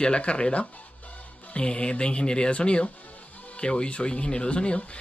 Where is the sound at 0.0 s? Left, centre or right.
Left.